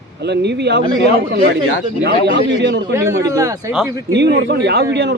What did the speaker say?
ಅಲ್ಲ, ನೀವು ಯಾವ ವಿಡಿಯೋ ನೋಡ್ಕೊಂಡು ಮಾಡಿದ್ದು? ಯಾವ ವಿಡಿಯೋ ನೋಡ್ಕೊಂಡು ನೀವು ಮಾಡಿದ್ದು? ನೀವು ನೋಡ್ಕೊಂಡು ಯಾವ ವಿಡಿಯೋ?